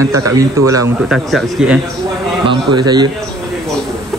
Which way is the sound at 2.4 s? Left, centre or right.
Centre.